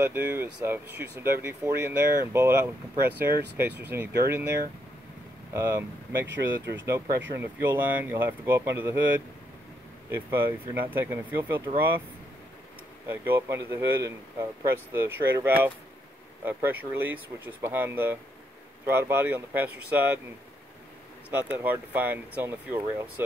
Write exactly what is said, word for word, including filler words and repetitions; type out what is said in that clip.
I do is uh, shoot some W D forty in there and blow it out with compressed air in case there's any dirt in there. Um, make sure that there's no pressure in the fuel line. You'll have to go up under the hood if, uh, if you're not taking the fuel filter off. Uh, go up under the hood and uh, press the Schrader valve uh, pressure release, which is behind the throttle body on the passenger side, and it's not that hard to find. It's on the fuel rail. So.